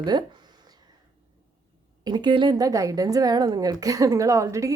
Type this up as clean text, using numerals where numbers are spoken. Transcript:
എനിക്കിതിൽ എന്താ ഗൈഡൻസ് വേണോ നിങ്ങൾക്ക്? നിങ്ങൾ ഓൾറെഡി.